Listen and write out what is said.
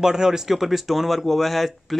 Border है और इसके ऊपर भी स्टोन वर्क हुआ हुआ है।